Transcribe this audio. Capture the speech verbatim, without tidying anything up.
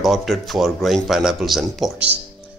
Adopted for growing pineapples in pots.